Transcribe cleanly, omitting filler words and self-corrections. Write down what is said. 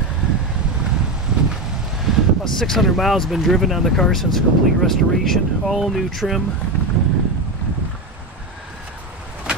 About 600 miles have been driven on the car since complete restoration. All new trim.